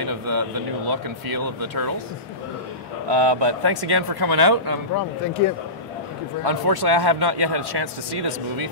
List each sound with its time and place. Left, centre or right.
0.0 s speech: right
3.1 s speech: right
6.4 s speech: right